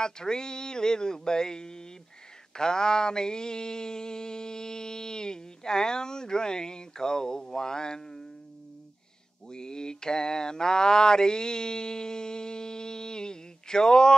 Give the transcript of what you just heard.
Three little babe, come eat and drink of wine. We cannot eat your